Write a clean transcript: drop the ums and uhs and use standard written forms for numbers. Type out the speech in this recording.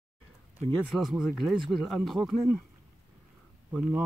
Und jetzt lassen wir sie ein kleines bisschen antrocknen. Und